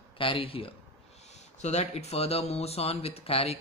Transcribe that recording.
Carry here, so that it further moves on with carry.